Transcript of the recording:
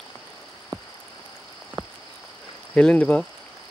හෙල්ලෙන්න එපා.